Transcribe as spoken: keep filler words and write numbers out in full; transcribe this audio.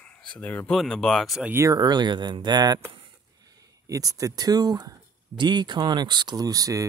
So they were put in the box a year earlier than that. It's the two D-Con exclusive.